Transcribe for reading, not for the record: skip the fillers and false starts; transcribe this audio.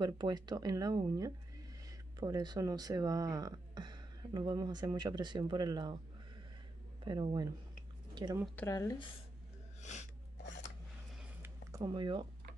Superpuesto en la uña, por eso no se va, no podemos hacer mucha presión por el lado. Pero bueno, quiero mostrarles cómo yo.